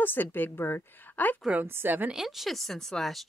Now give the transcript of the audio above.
Said Big Bird. I've grown 7 inches since last